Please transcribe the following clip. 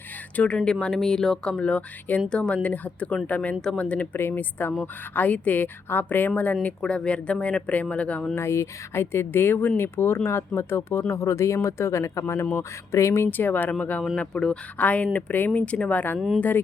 చూడండి, మనం ఈ లోకంలో ఎంతోమందిని హత్తుకుంటాం, ఎంతోమందిని ప్రేమిస్తాము. అయితే ఆ ప్రేమలన్నీ కూడా వ్యర్థమైన ప్రేమలుగా ఉన్నాయి. అయితే దేవుణ్ణి పూర్ణాత్మతో పూర్ణ హృదయముతో గనక మనము ప్రేమించే వారముగా ఉన్నప్పుడు ఆయన్ని ప్రేమించిన వారందరికీ.